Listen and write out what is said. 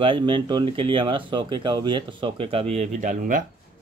Guys main tone के लिए हमारा 100 का वो भी है, तो 100 का भी ये भी डालूंगा।